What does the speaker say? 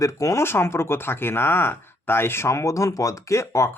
কোনো সম্পর্ক থাকে না, তাই সম্বোধন পদকে।